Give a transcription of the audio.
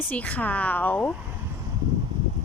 สีขาว